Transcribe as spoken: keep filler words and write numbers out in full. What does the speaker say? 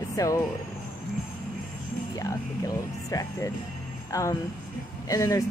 So yeah, I get a little distracted. Um, and then there's